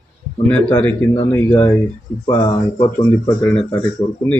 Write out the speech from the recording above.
1ನೇ ತಾರೀಕಿಂದನೂ ಈಗ 21, 22ನೇ ತಾರೀಕುವರೆಗೂ.